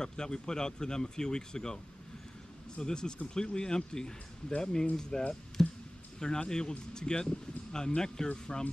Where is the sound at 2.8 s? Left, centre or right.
Left.